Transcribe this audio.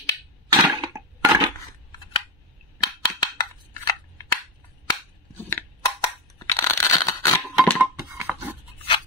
(no speech)